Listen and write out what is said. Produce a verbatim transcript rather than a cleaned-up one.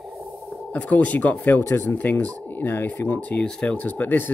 Of course, you've got filters and things, you know, if you want to use filters, but this is